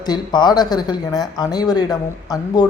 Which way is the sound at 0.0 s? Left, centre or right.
Centre.